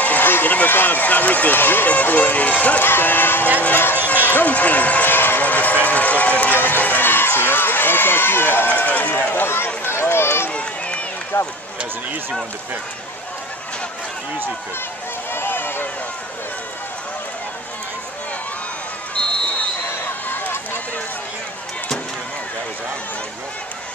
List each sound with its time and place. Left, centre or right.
0.0 s a sound: left
0.3 s speech: left
1.9 s speech: left
2.8 s speech: left
5.1 s speech: left
8.6 s speech: left
9.3 s speech: left
10.1 s run: left
10.5 s run: left
11.3 s speech: left
15.3 s run: left
20.2 s a sound: left